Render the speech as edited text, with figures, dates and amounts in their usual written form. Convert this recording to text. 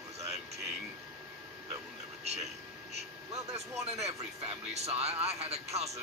As I am king, that will never change. Well, there's one in every family, sire. I had a cousin.